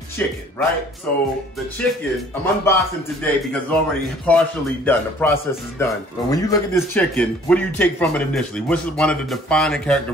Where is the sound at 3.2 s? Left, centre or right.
Centre.